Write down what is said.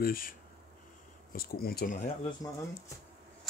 Das gucken wir uns dann nachher alles mal an.